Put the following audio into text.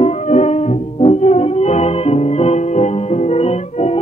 (no speech)